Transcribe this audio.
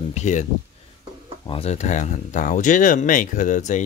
片。哇，这个太阳很大，我觉得 Mac 的这一。